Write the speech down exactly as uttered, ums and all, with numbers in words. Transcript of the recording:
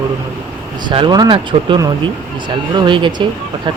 বড় নদী, বিশাল বড় না, ছোট নদী, বিশাল বড় হয়ে গেছে হঠাৎ।